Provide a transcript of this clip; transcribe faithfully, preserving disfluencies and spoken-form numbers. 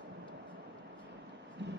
(no speech)